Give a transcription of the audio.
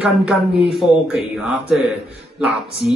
跟啲科技啊，即係納指。